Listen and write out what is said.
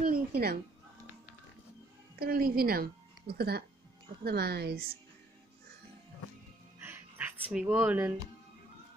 Leave you now. Gonna leave you now. Look at that. Look at them eyes. That's me warning.